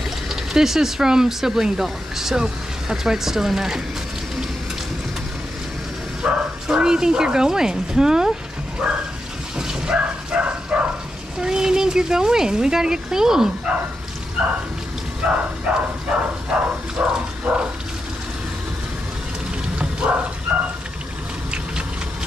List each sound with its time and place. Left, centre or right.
0.3 s speech: centre
6.2 s speech: centre
9.6 s dog: centre
9.9 s bow-wow: right
11.4 s speech: centre
13.7 s a sound: right
14.4 s dog: right
15.2 s a sound: right
20.0 s a sound: right